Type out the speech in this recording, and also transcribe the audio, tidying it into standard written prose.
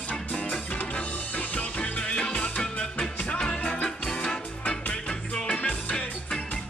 But don't you know you got to let the child make his own mistake.